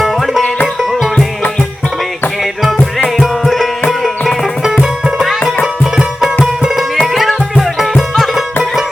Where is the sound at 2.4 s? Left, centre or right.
Centre.